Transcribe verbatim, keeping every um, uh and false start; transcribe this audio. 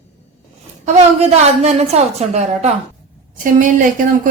അപ്പൊ നമുക്ക് ഇത് ആദ്യം തന്നെ ചതച്ചോണ്ട് വരാം കേട്ടോ. ചെമ്മീനിലേക്ക് നമുക്ക്.